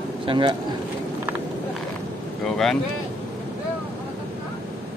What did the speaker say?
Bisa nggak? Tuh kan.